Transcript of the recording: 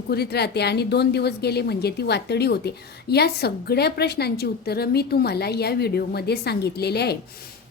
कुरकुरीत राहते आणि 2 दिवस गेले म्हणजे ती वातडी होते. या सगळ्या प्रश्नांची उत्तरं मी तुम्हाला या व्हिडिओमध्ये सांगितलेले आहे.